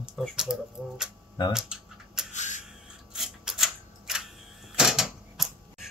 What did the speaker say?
Non, je fais pas la. Ah ouais.